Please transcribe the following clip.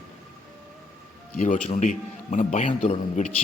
ఈ రోజు నుండి మన భయాందోళనను విడిచి.